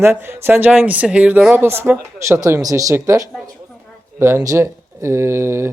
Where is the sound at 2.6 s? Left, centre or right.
Right.